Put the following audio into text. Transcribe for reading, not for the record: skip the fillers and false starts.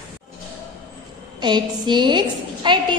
8 6 80.